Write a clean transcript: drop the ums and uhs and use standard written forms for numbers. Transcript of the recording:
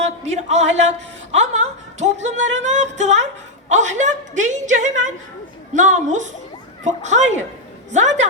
Bir ahlak. Ama toplumlara ne yaptılar? Ahlak deyince hemen namus. Hayır. Zaten.